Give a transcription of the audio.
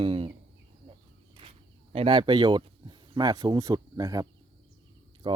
ให้ได้ประโยชน์มากสูงสุดนะครับ